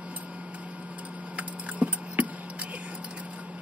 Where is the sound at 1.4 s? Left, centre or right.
Right.